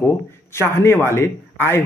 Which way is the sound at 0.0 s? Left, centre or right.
Left.